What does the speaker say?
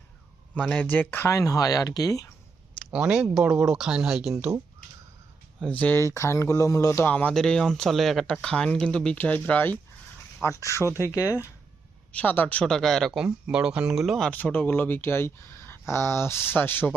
মানে যে খাইন হয় আর কি, অনেক বড় বড় খাইন হয় কিন্তু, যে খাইনগুলো মূলত আমাদের এই অঞ্চলে এক একটা খাইন কিন্তু বিক্রি হয় প্রায় 800 থেকে 700-800 টাকা এরকম বড় খানগুলো, আর ছোটোগুলো বিক্রি হয় 400।